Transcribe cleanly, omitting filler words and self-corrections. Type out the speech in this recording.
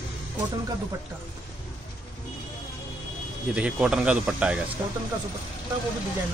Cotton का दुपट्टा, ये देखिए कॉटन का दुपट्टा आएगा इसका। कॉटन का दुपट्टा, वो भी डिजाइन।